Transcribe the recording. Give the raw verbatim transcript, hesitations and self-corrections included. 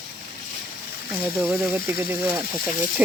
मग दोघं दोघं तिघं तिघं आता सगळे.